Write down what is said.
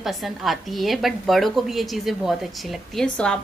पसंद आती है, बट बड़ों को भी ये चीज़ें बहुत अच्छी लगती है। सो आप।